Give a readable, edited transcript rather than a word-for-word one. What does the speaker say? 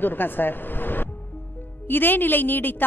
இருக்கேன் சார். இதே நிலை நீடித்தால்.